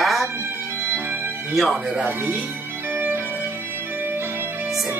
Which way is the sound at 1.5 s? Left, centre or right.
Centre.